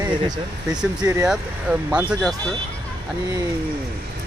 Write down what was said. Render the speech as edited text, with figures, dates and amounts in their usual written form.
PCMC एरियात माणसं जास्त आणि.